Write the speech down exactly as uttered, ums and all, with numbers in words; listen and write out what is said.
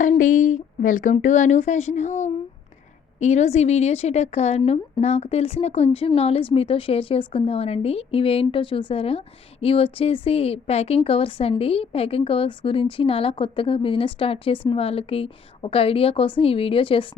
అండి, welcome to Anu Fashion Home. ఈరోజు ఈ వీడియో చేయడానికి కారణం నాకు తెలిసిన కొంచెం నాలెడ్జ్ మీతో షేర్ చేసుకుందామనండి. ఇవేంటో చూసారా? ఇవి వచ్చేసి ప్యాకింగ్ కవర్స్ అండి. ప్యాకింగ్ కవర్స్ గురించి నాలా కొత్తగా బిజినెస్ స్టార్ట్ చేసిన వాళ్ళకి ఒక ఐడియా కోసం ఈ వీడియో చేస్తున్నాను.